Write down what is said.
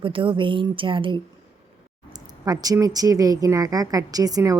వేయించాలి. పచ్చిమిర్చి వేగినాక కట్ చేసిన.